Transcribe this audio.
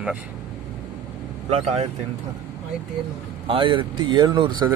Plot 1700 சதுர.